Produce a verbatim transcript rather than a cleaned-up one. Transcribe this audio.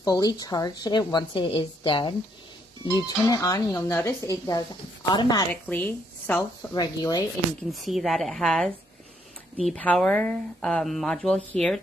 Fully charge it once it is dead. You turn it on and you'll notice it does automatically self-regulate, and you can see that it has the power um, module here.